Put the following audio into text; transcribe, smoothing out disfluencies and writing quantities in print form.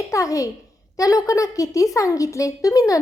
आहे. त्या लोकांना किती सांगितले तुम्ही.